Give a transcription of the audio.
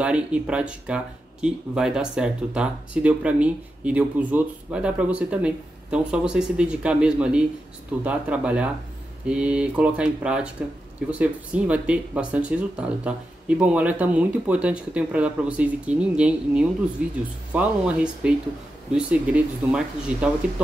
E praticar que vai dar certo, tá? Se deu pra mim e deu pros outros, vai dar pra você também. Então só você se dedicar mesmo ali, estudar, trabalhar e colocar em prática, que você sim vai ter bastante resultado, tá? E bom, um alerta muito importante que eu tenho para dar para vocês e que ninguém em nenhum dos vídeos falam a respeito dos segredos do marketing digital é que